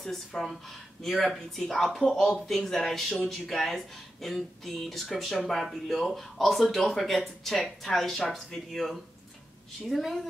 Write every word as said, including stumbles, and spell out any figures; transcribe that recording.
This is from Mira Boutique. I'll put all the things that I showed you guys in the description bar below. Also, don't forget to check Tali Sharp's video. She's amazing.